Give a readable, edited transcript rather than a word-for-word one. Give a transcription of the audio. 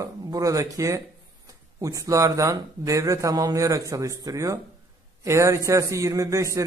Buradaki uçlardan devre tamamlayarak çalıştırıyor. Eğer içerisi 25